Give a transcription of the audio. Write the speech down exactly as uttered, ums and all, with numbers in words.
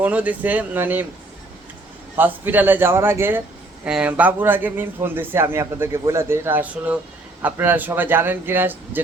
ফোনও দিছে, মানে হসপিটালে যাওয়ার আগে বাবুর আগে মিম ফোন দিছে। আমি আপনাদেরকে বলে দিই, এটা আসলে আপনারা সবাই জানেন কিনা যে।